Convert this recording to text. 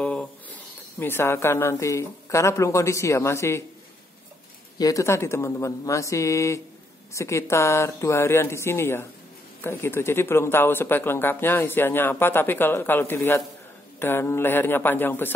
Misalkan nanti, karena belum kondisi ya, masih ya itu tadi teman-teman, masih sekitar 2 harian di sini ya, kayak gitu. Jadi belum tahu spek lengkapnya, isiannya apa, tapi kalau dilihat dan lehernya panjang besar.